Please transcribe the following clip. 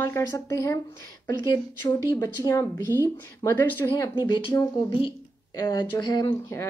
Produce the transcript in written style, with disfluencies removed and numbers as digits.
कर सकते हैं, बल्कि छोटी बच्चियां भी, मदर्स जो हैं अपनी बेटियों को भी जो है।